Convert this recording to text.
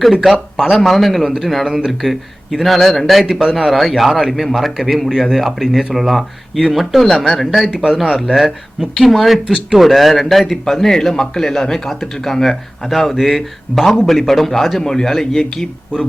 அடுக்கடுக்கா பல மரணங்கள் வந்துட்டு நடந்திருக்கு. இதனால 2016 யாராலையுமே மறக்கவே முடியாது அப்படின்னே சொல்லலாம். இது மட்டும் இல்லாமல் 2016 முக்கியமான ட்விஸ்டோட 2017 மக்கள் எல்லாருமே காத்துட்டு இருக்காங்க. அதாவது பாகுபலி படம் ராஜமௌலியால் இயக்கி ஒரு